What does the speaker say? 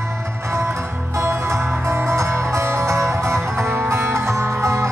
(no speech)